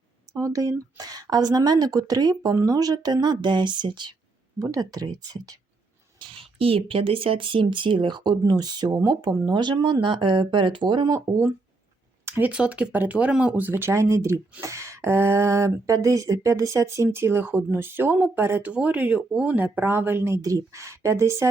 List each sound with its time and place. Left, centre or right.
0.3 s a woman's voice: right
4.6 s a woman's voice: right
6.8 s speech: right
9.5 s speech: right
12.2 s speech: right
18.7 s speech: centre
20.4 s speech: right